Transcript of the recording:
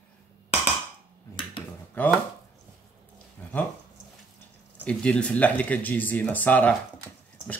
نديرو هكا، ها يدير الفلاح اللي كتجي زينة الصراحة باش.